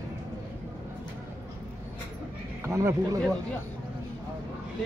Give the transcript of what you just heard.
कान में फूक लगवा।